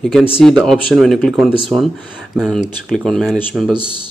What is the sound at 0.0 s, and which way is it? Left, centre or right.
Speech, centre.